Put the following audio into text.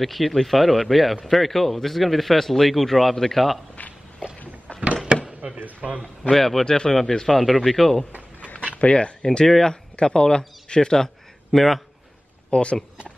To cutely photo it, but yeah, very cool. This is going to be the first legal drive of the car. Won't be as fun. Yeah, well, it definitely won't be as fun, but it'll be cool. But yeah, interior, cup holder, shifter, mirror, awesome.